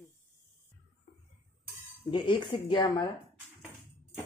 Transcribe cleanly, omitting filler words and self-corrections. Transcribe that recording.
ये एक सिक गया हमारा।